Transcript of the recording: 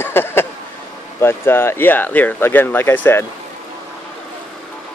But yeah, here, again, like I said.